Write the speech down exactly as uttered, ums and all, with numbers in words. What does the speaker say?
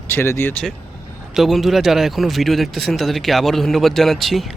ছেড়ে দিয়েছে। তো বন্ধুরা, যারা এখনও ভিডিও দেখতেছেন তাদেরকে আবারও ধন্যবাদ জানাচ্ছি।